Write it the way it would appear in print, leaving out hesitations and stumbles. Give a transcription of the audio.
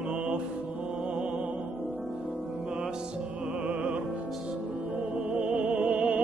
Enfant, ma sœur, son.